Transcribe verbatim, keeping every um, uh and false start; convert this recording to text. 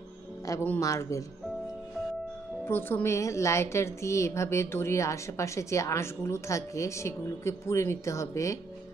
এবং মার্বেল। প্রথমে লাইটার দিয়ে এভাবে দড়ির আশেপাশে যে আঁশগুলো থাকে সেগুলোকে পুড়ে নিতে হবে।